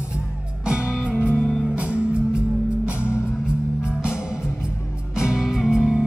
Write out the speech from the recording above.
(no speech)